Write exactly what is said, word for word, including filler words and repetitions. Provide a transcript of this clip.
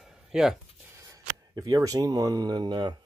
Yeah, if you ever seen one, then uh,